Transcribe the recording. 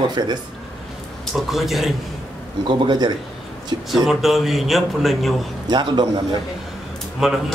War fee des. Bëgg koo jariñ. Nga ko bëgg a jariñ. Ci Sama doom yi ñëpp na ñëw. Ñaata doom nga am yow? Man am.